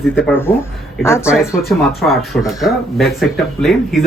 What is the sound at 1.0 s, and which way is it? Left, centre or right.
Speech, centre.